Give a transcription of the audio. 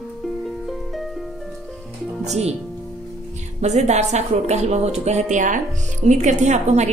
जी, मज़ेदार सा अखरोट का हलवा हो चुका है तैयार। उम्मीद करते हैं आपको हमारी।